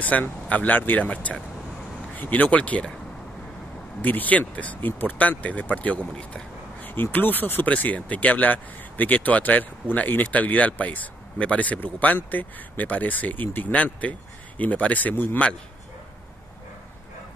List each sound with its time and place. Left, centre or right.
0.0 s speech: left
4.0 s speech: left
6.8 s speech: left
7.7 s speech: left